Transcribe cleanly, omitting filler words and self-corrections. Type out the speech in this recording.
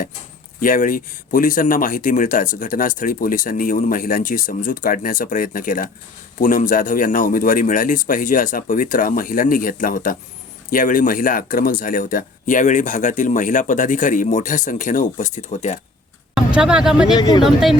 यावेळी पोलिसांना माहिती मिळताच घटनास्थळी पोलिसांनी येऊन महिलांची समजूत काढण्याचा प्रयत्न केला. पूनम जाधव यांना उमेदवारी मिळालीच पाहिजे असा पवित्रा महिलांनी घेतला होता. यावेळी महिला आक्रमक झाल्या होत्या. यावेळी भागातील महिला पदाधिकारी मोठ्या संख्येनं उपस्थित होत्या. आमच्या भागामध्ये पूनमताईंना.